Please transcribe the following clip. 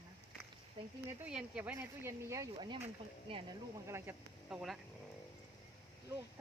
แต่จริงๆในตู้เย็นเก็บไว้ในตู้เย็นมีเยอะอยู่ อันนี้มันเนี่ยลูกมันกำลังจะโตละ ลูก